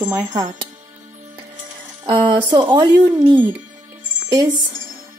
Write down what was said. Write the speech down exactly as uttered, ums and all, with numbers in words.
To my heart. Uh, so all you need is